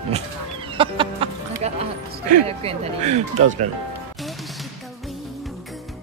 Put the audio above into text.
なんか、あ、ちょっと500円足りない。確かに。